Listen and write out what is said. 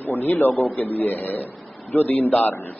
उन्हीं लोगों के लिए है जो दीनदार हैं।